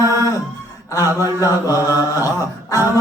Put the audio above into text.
I'm a lover. I'm